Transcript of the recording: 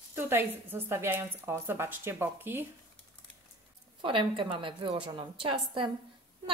Tutaj zostawiając, o, zobaczcie, boki. Foremkę mamy wyłożoną ciastem. Na